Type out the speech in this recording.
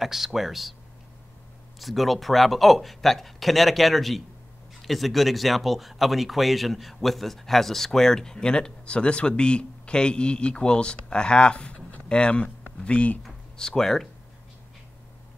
X squares. It's a good old parabola. Oh, in fact, kinetic energy is a good example of an equation with has a squared in it. So this would be KE equals a half mv squared.